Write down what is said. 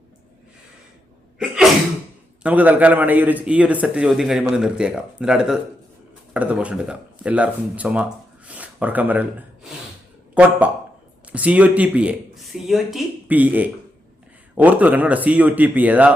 നമുക്ക് തൽക്കാലം വേണേൽ ഈ ഒരു സെറ്റ് ചോദ്യം കഴിയുമ്പോൾ അങ്ങ് നിർത്തിയേക്കാം. എന്നിട്ട് അടുത്ത പോർഷൻ എടുക്കാം. എല്ലാവർക്കും ചുമ, ഉറക്കം വരൽ. കോട്പ, COTPA. COT PA. ഓർത്ത് വെക്കണം കേട്ടോ. COTPA. അതാ.